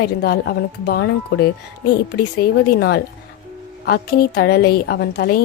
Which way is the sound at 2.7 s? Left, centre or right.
Left.